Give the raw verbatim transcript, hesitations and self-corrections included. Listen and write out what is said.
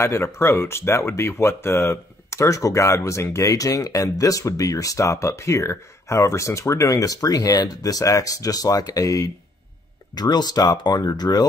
Approach, that would be what the surgical guide was engaging, and this would be your stop up here. However, since we're doing this freehand, this acts just like a drill stop on your drill.